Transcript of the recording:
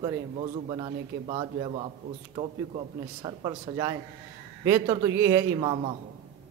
करें। वज़ू बनाने के बाद जो है वो आप उस टोपी को अपने सर पर सजाएं। बेहतर तो ये है इमामा हो।